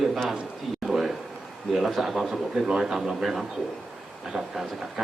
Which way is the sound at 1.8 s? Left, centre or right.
Centre.